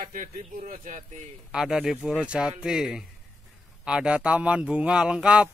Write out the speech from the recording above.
Ada di Purwojati. Ada di Purwojati. Ada taman bunga lengkap.